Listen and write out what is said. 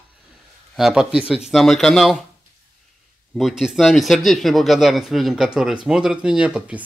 Подписывайтесь на мой канал. Будьте с нами. Сердечная благодарность людям, которые смотрят меня, подписываются.